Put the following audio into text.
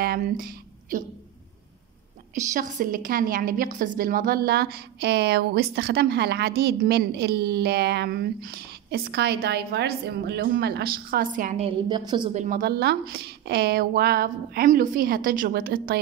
الشخص اللي كان يعني بيقفز بالمظلة، واستخدمها العديد من ال skydivers اللي هم الأشخاص يعني اللي بيقفزوا بالمظلة، وعملوا فيها تجربة.